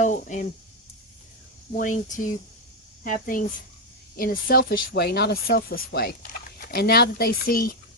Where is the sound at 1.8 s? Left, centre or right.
Left.